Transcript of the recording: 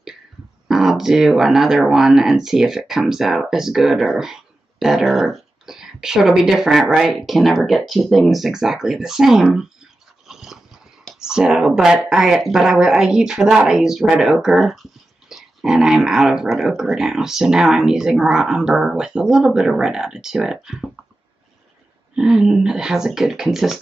I'll do another one and see if it comes out as good or better. I'm sure it'll be different, right? You can never get two things exactly the same. So, but for that I used red ochre, and I'm out of red ochre now. So now I'm using raw umber with a little bit of red added to it. And it has a good consistency.